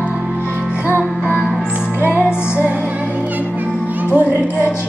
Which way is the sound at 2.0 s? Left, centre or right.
Left.